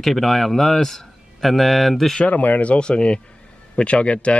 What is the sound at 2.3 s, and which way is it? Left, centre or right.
Speech, left.